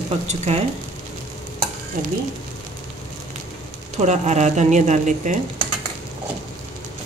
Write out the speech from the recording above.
पक चुका है। अभी थोड़ा हरा धनिया डाल लेते हैं।